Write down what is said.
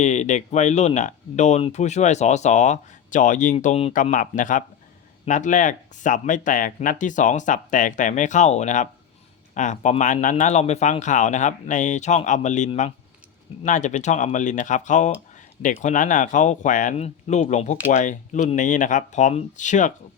เด็กวัยรุ่นอ่ะโดนผู้ช่วยสสจ่อยิงตรงกำมับนะครับ นัดแรกสับไม่แตกนัดที่สองสับแตกแต่ไม่เข้านะครับ ประมาณนั้นนะลองไปฟังข่าวนะครับ ในช่องอมรินทร์มั้ง น่าจะเป็นช่องอมรินทร์นะครับเขาเด็กคนนั้นอ่ะเขาแขวนรูปหลวงพ่อกวยรุ่นนี้นะครับ พร้อมเชือก